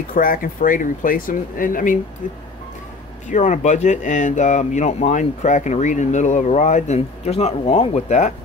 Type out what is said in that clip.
Crack and fray to replace them. And I mean, if you're on a budget and you don't mind cracking a reed in the middle of a ride, then there's nothing wrong with that.